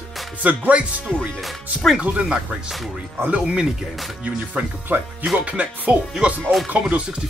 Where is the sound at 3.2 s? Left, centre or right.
Right.